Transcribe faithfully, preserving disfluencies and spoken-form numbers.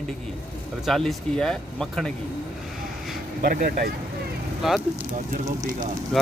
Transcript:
की और चालीस की है मक्खन की, बर्गर टाइप। सलाद गाजर गोभी का।